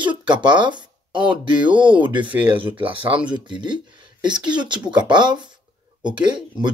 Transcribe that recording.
Zot kapav, andeor de fer zot lasam, zot lili, eski zot ti pou kapav, ok, mo